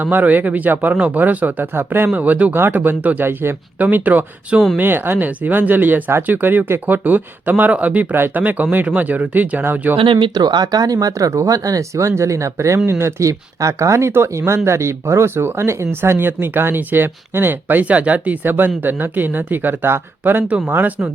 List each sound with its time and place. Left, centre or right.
0.0 s speech: right
1.7 s speech: right
2.1 s speech: right
10.4 s speech: right